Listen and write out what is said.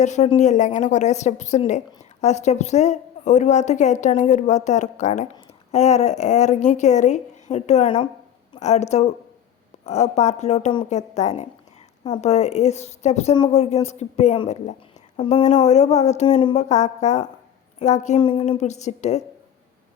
Friendly അല്ല, അങ്ങനെ കുറേ സ്റ്റെപ്സ് ഉണ്ട്. ആ സ്റ്റെപ്സ് ഒരു ഭാഗത്ത് കയറ്റാണെങ്കിൽ ഒരു ഭാഗത്ത് ഇറക്കമാണ്. അത് ഇറങ്ങി കയറി ഇട്ട് വേണം അടുത്ത പാർട്ടിലോട്ട് നമുക്ക് എത്താൻ. അപ്പോൾ ഈ സ്റ്റെപ്സ് നമുക്ക് ഒരിക്കലും സ്കിപ്പ് ചെയ്യാൻ പറ്റില്ല. അപ്പോൾ ഇങ്ങനെ ഓരോ ഭാഗത്തും വരുമ്പോൾ കാക്കയും ഇങ്ങനെ പിടിച്ചിട്ട്.